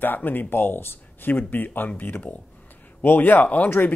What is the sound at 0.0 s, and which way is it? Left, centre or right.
A man's voice, left.